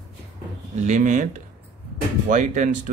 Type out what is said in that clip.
Limit y tends to